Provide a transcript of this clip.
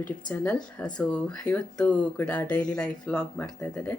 YouTube channel. So ಇವತ್ತು ಕೂಡ daily life vlog ಮಾಡ್ತಾ ಇದ್ದೇನೆ.